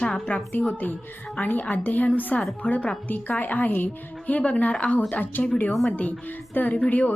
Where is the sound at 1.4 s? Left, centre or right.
Left.